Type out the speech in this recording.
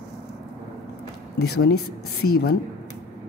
This one is C1.